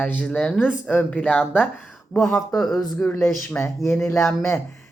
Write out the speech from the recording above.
Enerjileriniz ön planda. Bu hafta özgürleşme, yenilenme.